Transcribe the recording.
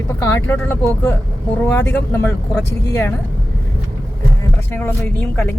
ഇപ്പോൾ കാട്ടിലോട്ടുള്ള പോക്ക് പൂർവാധികം നമ്മൾ കുറച്ചിരിക്കുകയാണ്. പ്രശ്നങ്ങളൊന്നും ഇനിയും കലങ്ങി.